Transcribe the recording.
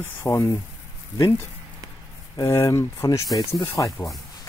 Von Wind, von den Spelzen befreit worden.